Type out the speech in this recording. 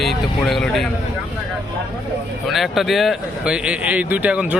এই তো পড়ে গেল ডিম। মানে একটা দিয়ে এই দুইটা এখন জোড়া।